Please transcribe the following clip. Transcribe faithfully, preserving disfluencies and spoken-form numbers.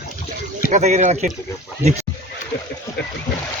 ತೆಗೀರಿ.